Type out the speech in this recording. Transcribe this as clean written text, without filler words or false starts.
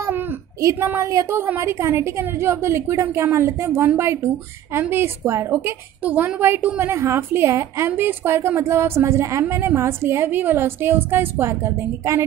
हम इतना मान लिया तो हमारी kinetic energy of the liquid हम क्या मान लेते हैं, 1/2 mv square. Okay, तो 1/2 मैंने हाफ लिया है, mv square का मतलब आप समझ रहे हैं, m मैंने मास लिया है, v velocity है, उसका स्क्वायर कर देंगे। काइनेटिक।